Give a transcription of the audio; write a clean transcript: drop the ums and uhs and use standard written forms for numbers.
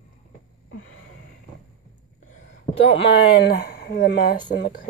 Don't mind the mess and the